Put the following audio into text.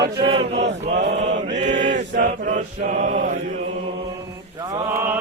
Чемно з вами ся прощаю.